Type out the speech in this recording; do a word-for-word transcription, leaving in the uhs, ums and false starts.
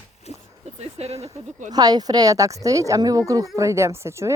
Цей сири на ходу ходить. Хай Фрея так стоїть, а ми вокруг пройдемося, чуєш?